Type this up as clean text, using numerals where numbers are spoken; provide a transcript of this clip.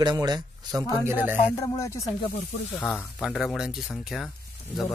सगळ्या मुळ्या संपून गेलेल्या आहेत. पांढऱ्या मुळ्याची संख्या भरपूर आहे. हा, पांढऱ्या मुळ्यांची संख्या.